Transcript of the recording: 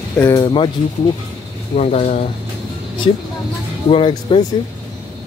Maji huku huanga ya cheap, huanga expensive.